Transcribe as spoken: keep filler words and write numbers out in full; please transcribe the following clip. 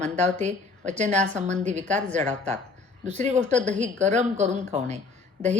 मंदावते, पचनासंबंधी विकार जडावतात. दुसरी गोष्ट, दही गरम करून खाऊ नये. दही.